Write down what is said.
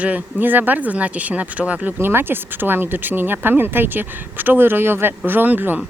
Nie za bardzo znacie się na pszczołach lub nie macie z pszczołami do czynienia, pamiętajcie, pszczoły rojowe żądlą.